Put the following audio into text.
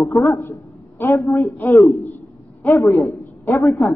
Corruption. Every age, every age, every country.